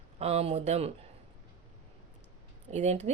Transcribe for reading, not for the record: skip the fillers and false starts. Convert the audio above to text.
ఆముదం. ఇదేంటిది?